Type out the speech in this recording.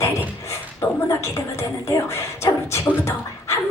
대립 너무나 기대가 되는데요. 자, 그럼 지금부터 한